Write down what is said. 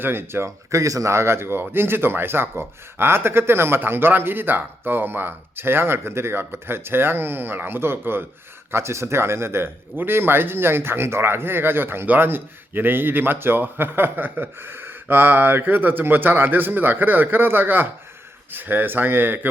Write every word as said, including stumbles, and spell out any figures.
있죠. 거기서 나와가지고 인지도 많이 쌓았고, 아따 그때는 막 당돌함 일 위다. 또 막 채향을 건드려 갖고 채향을 아무도 그 같이 선택 안 했는데 우리 마이진 양이 당돌하게 해가지고 당돌한 연예인 일 위 맞죠. 아, 그래도 뭐 잘 안 됐습니다. 그래 그러다가 세상에 그.